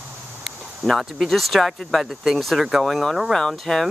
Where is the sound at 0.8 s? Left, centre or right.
Centre.